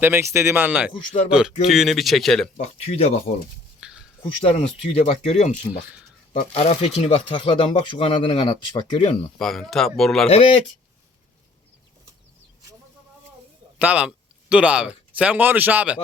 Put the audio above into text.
Demek istediğimi anlayın. Dur Kuşlar bak tüyünü bir çekelim. Bak tüy de bak oğlum. Kuşlarımız tüy de bak, görüyor musun bak. Bak Arap ekini bak, takladan bak, şu kanadını kanatmış bak, görüyor musun? Bakın ta borular. Evet. Tamam. Dur abi. Sen konuş abi.